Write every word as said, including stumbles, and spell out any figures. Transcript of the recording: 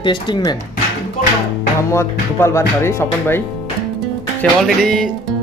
Testing man Mohammad Gopal bar, sorry, Swapan ভাই, সে already.